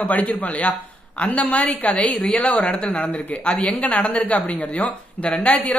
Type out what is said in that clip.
படிச்சிருப்போம் இல்லையா, அந்த மாதிரி கதை ரியலா ஒரு இடத்துல நடந்திருக்கு. அது எங்க நடந்திருக்கு அப்படிங்கறதையும் இந்த 2020.